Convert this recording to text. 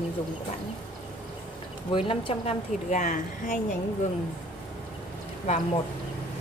Dùng các bạn nhé. Với 500g thịt gà, 2 nhánh gừng và một.